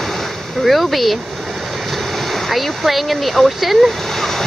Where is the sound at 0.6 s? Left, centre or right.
Centre.